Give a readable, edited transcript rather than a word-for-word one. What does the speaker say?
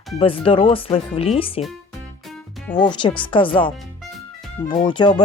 Без дорослих в лісі. Вовчик сказав: "Будь обережний.